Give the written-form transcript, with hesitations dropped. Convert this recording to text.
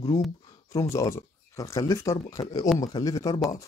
Group from the other. خلفت أربع، أم خلفت أربع.